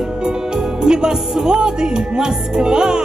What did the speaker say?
Небосводы, Москва.